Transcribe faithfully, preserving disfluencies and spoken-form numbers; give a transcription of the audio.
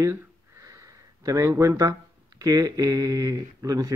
Tened en cuenta que eh, lo